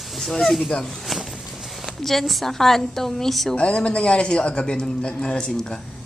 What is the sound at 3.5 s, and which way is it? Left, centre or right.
A man's voice, left.